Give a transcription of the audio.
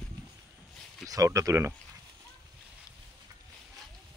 সাউন্ডটা তুলে নাও।